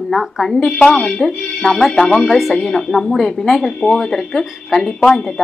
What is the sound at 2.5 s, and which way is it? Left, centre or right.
Speech, centre.